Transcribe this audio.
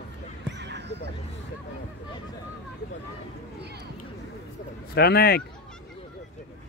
Franek!